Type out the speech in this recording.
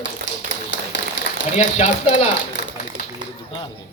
आणि या शासनाला.